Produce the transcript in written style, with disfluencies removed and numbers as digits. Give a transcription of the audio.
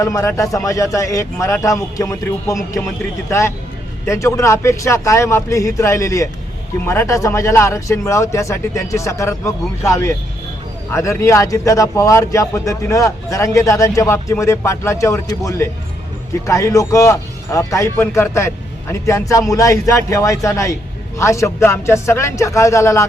मराठा समाजाचा एक मराठा मुख्यमंत्री, उपमुख्यमंत्री तिथं आहे. त्यांच्याकडून अपेक्षा कायम आपली हीच राहिलेली आहे की मराठा समाजाला आरक्षण मिळावं, त्यासाठी त्यांची सकारात्मक भूमिका हवी आहे. आदरणीय अजितदादा पवार ज्या पद्धतीनं जरांगे दादांच्या बाबतीमध्ये पाटलांच्या वरती बोलले की काही लोक काही पण करतायत आणि त्यांचा मुलाहिजा ठेवायचा नाही, हा शब्द आमच्या सगळ्यांच्या काळजाला.